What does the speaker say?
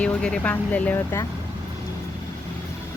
वगैरे बांधलेल्या होत्या.